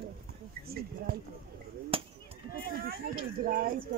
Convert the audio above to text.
Играйте. Тук сте дошли да играете.